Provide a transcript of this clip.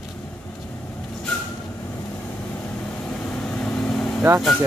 Ya, kasih.